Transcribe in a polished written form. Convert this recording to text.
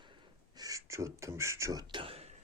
Що там, що там?